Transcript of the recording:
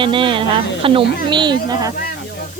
แน่ๆนะคะ ขนมมีนะคะ